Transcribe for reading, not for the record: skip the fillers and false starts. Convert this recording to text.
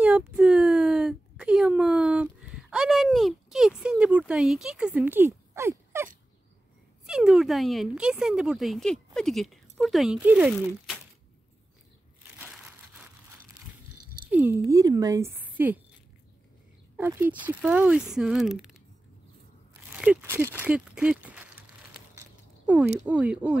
Yaptın? Kıyamam. Al annem gel sen de buradan ye. Gel kızım gel. Al. Heh. Sen de oradan ye annem. Gel sen de buradan ye. Gel. Hadi gel. Buradan ye. Gel annem. Yerim ben sizi. Afiyet şifa olsun. Kırt kırt kırt kırt. Oy oy oy.